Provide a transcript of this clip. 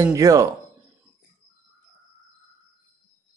Endure.